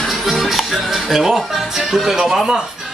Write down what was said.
Evo, tukaj ga imamo.